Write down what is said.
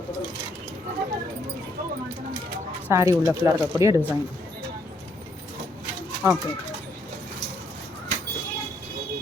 சாரீ உள்ள ஃபுல்லாக இருக்கக்கூடிய டிசைன். ஓகே.